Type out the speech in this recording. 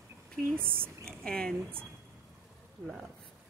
Peace and love.